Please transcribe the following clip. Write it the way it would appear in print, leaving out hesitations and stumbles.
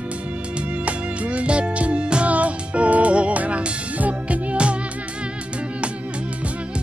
To let you know when I look in your eyes.